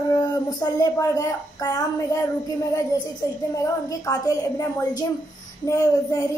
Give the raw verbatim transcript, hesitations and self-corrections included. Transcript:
मुसल्ले पर गए, क़याम में गए, रुकी में गए, जैसे सजदे में गए, उनके कातिल इब्न मुलजिम ने जहरी।